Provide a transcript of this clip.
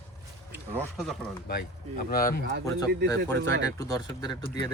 রস খাজা করা। ভাই, আপনার পরিচয়টা একটু দর্শকদের একটু দিয়ে।